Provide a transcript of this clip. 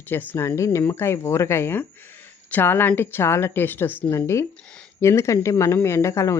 చేస్తున్నా అండి. నిమ్మకాయ ఊరగాయ చాలా అంటే చాలా టేస్ట్ వస్తుందండి. ఎందుకంటే మనం ఎండాకాలం.